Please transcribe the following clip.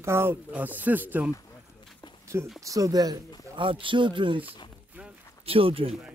Out a system so that our children's children.